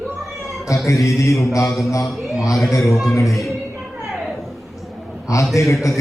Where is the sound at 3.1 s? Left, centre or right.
Left.